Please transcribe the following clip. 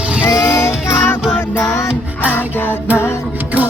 ครับวันนั้นอากาศมันคง